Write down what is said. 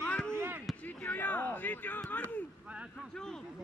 ¡Sitio ya! ¡Sitio, Marbu!